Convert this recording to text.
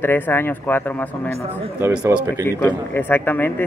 3 años, 4 más o menos. Todavía estabas pequeñito. Exactamente.